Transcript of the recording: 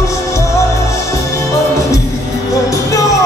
Olvido. No.